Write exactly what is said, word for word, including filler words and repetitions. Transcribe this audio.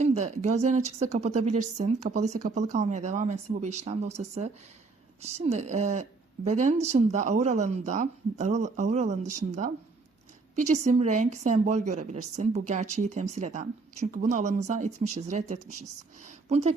Şimdi gözlerin açıksa kapatabilirsin. Kapalıysa kapalı kalmaya devam etsin. Bu bir işlem dosyası. Şimdi e, bedenin dışında, aura alanında, aura, aura alanı dışında bir cisim, renk, sembol görebilirsin. Bu gerçeği temsil eden. Çünkü bunu alanımızdan itmişiz, reddetmişiz. Bunu tekrar